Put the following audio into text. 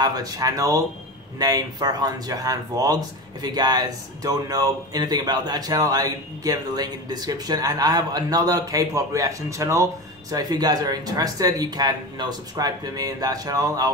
Have a channel named Farhan Jahan Vlogs. If you guys don't know anything about that channel, I give the link in the description. And I have another K-pop reaction channel, so if you guys are interested, you can, you know, subscribe to me in that channel. I